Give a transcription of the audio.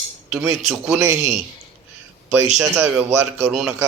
तुम्ही चुकूनही पैशाचा व्यवहार करू नका.